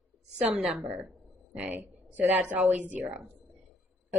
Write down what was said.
some number. Okay, so that's always 0.